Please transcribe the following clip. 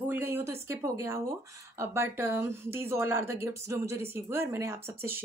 भूल गई हूँ तो स्किप हो गया हो, but these all are the gifts जो मुझे रिसीव हुए और मैंने आप सबसे।